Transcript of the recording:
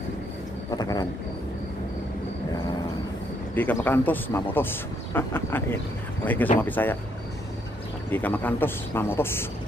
Patakaran. Kaya di ka makantos, mamotos. Ayan. Okay sa mga Bisaya. Di ka makantos, mamotos.